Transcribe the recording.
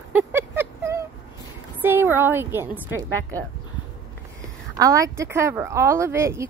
See, we're all getting straight back up. I like to cover all of it. You